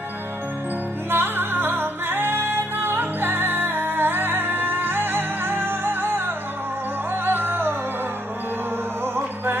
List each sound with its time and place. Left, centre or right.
1.1 s music: right
7.2 s music: right